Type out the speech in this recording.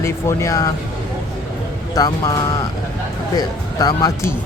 California Tamaki.